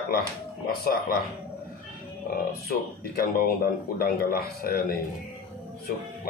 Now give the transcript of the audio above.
Masaklah sup ikan bawang dan udang galah saya ni. Sup.